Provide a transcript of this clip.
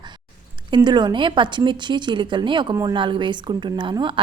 ఇందులోనే పచ్చిమిర్చి చీలికల్ని ఒక 3-4 వేసుకుంటున్నాను.